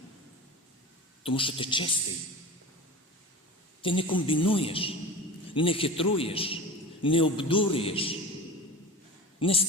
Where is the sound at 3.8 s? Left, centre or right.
Centre.